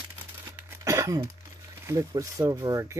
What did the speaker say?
Liquid silver again.